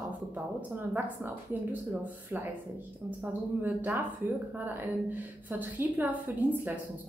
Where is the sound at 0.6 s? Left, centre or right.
Right.